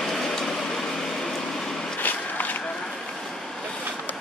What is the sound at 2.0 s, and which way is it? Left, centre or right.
Walk, left.